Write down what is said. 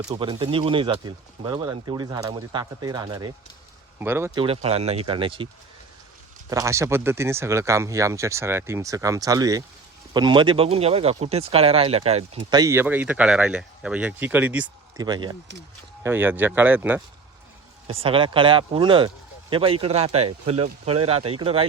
तोपर्यंत निघूनही जातील, बरोबर. आणि तेवढी झाडामध्ये ताकदही राहणार आहे, बरोबर, तेवढ्या फळांनाही करण्याची. तर अशा पद्धतीने सगळं काम ही आमच्या सगळ्या टीमचं काम चालू आहे. पण मध्ये बघून घ्या बरं का, कुठेच कळ्या राहिल्या काय ताई? हे बघा, इथं कळ्या राहिल्या. या बघा, ही कळी दिसते बाई. या हे बघा, या ज्या कळ्या आहेत ना, त्या सगळ्या कळ्या पूर्ण हे बघा इकडे राहत आहे, फळं राहत आहे इकडे राहील.